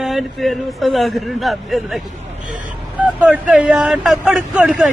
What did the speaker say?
ఆయన పేరు సుధాకర్, నా పేరు లక్ష్మి. నా కొడుకయ్యా, నా కొడుకు కొడుకు.